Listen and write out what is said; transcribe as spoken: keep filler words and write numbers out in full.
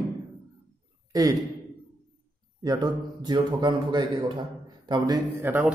Eight. ইয়াতো zero' থকা নথকা একেই কথা। তাৰমানে এটা কথা।